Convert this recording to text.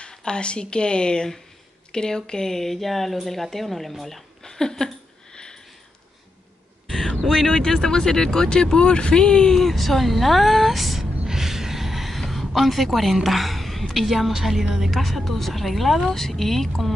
Así que creo que ya lo del gateo no le mola. Bueno, ya estamos en el coche por fin. Son las 11:40 y ya hemos salido de casa todos arreglados y con